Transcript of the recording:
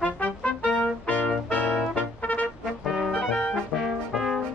(no speech)